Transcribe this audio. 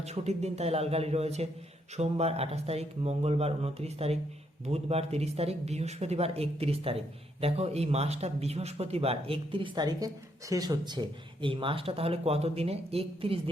ছুটির দিন, তাই লাল কালি রয়েছে। সোমবার 28 তারিখ, মঙ্গলবার 29 তারিখ, বুধবার 30 তারিখ, বৃহস্পতিবার 31 তারিখ। দেখো এই মাসটা বৃহস্পতিবার 31 তারিখে শেষ হচ্ছে। এই মাসটা তাহলে কত দিনে? 31 দিন।